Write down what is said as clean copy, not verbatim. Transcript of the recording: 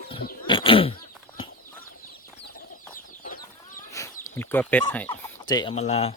มันเกลือเป็ดให้เจ๊อำมาลา